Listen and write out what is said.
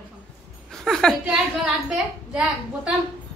এটা জল আসবে, দেখ বোতাম।